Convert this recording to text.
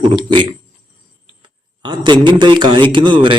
കൊടുക്കുകയും ആ തെങ്ങിൻ തൈ കായ്ക്കുന്നത് വരെ.